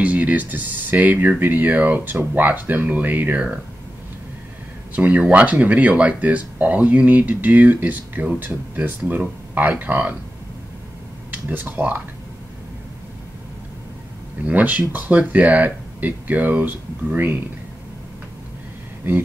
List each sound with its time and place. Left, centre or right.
0.0 s speech: right
4.9 s speech: right
11.3 s speech: right
14.4 s speech: right